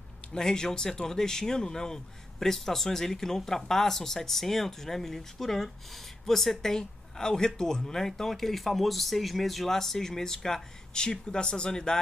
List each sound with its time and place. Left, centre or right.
0.3 s speech: centre